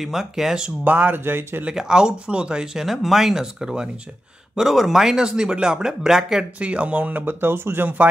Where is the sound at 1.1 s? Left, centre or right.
Right.